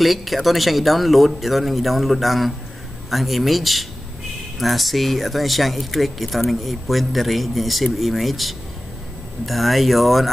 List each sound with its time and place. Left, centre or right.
0.0 s speech: centre